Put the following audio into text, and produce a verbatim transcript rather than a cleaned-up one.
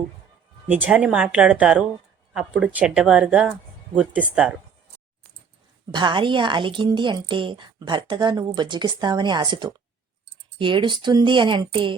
నిజాన్ని మాట్లాడతారో అప్పుడు చెడ్డవారుగా గుర్తిస్తారు. భార్య అలిగింది అంటే భర్తగా నువ్వు బుజ్జగిస్తావని ఆశతో, ఏడుస్తుంది అని అంటే.